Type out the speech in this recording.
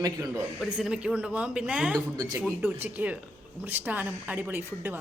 ഒരു സിനിമയ്ക്ക് കൊണ്ടുപോകാം. പിന്നെ ഫുഡ് ഉച്ചയ്ക്ക് മൃഷ്ടാനം അടിപൊളി ഫുഡ്.